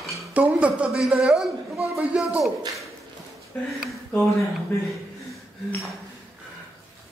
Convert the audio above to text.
तुम दत्ता दे रहे यार हमारे भैया तो। कौन है यहाँ पे?